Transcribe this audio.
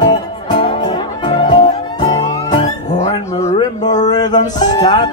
When marimba rhythms start.